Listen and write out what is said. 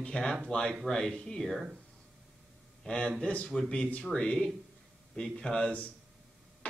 Cap like right here, and this would be 3 because